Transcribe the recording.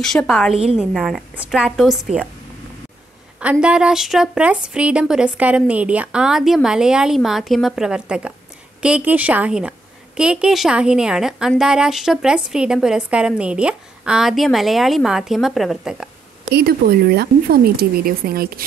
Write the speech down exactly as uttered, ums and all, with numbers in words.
പാളിയിൽ നിന്നാണ്, സ്ട്രാറ്റോസ്ഫിയർ. അന്താരാഷ്ട്ര പ്രസ് ഫ്രീഡം പുരസ്കാരം നേടിയ ആദ്യ മലയാളി മാധ്യമ പ്രവർത്തക K K Shahina. K K ഷാഹിനയാണ് അന്താരാഷ്ട്ര പ്രസ് ഫ്രീഡം പുരസ്കാരം നേടിയ ആദ്യ മലയാളി മാധ്യമ പ്രവർത്തക. ഇതുപോലുള്ള ഇൻഫോർമേറ്റീവ് വീഡിയോസ് നിങ്ങൾക്ക്.